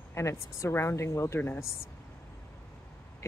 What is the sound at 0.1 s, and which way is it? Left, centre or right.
Speech, left.